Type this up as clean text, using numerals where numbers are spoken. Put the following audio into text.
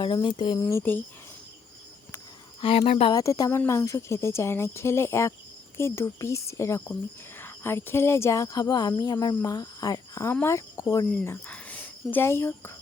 গরমে তো এমনিতেই। আর আমার বাবা তো তেমন মাংস খেতে চায় না, খেলে এক কি দু পিস এরকমই। আর খেলে যা খাবো আমি, আমার মা আর আমার কন্যা। যাই হোক।